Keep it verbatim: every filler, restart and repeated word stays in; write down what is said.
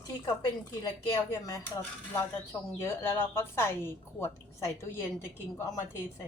ที่เขาเป็นทีละแก้วใช่ไหมเราเราจะชงเยอะแล้วเราก็ใส่ขวดใส่ตู้เย็นจะกินก็เอามาเทใส่